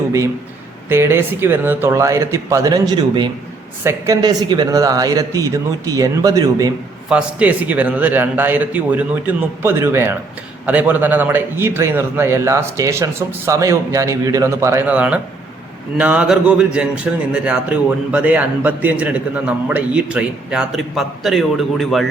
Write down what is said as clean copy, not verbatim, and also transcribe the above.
രൂപയും തേർഡ് AC-ക്ക് വരുന്നത് 915 രൂപയും സെക്കൻഡ് AC-ക്ക് വരുന്നത് 1280 രൂപയും ഫസ്റ്റ് AC-ക്ക് വരുന്നത് 2130 രൂപയാണ്. അതേപോലെ തന്നെ നമ്മുടെ ഈ ട്രെയിൻ നിർത്തുന്ന എല്ലാ സ്റ്റേഷൻസും സമയവും ഞാൻ ഈ വീഡിയോയിലൊന്ന് പറയുന്നതാണ്. നാഗർകോവിൽ ജംഗ്ഷനിൽ നിന്ന് രാത്രി 9:55 എടുക്കുന്ന നമ്മുടെ ഈ ട്രെയിൻ രാത്രി 10:30-യോടുകൂടി.